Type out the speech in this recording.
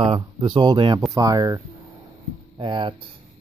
This old amplifier at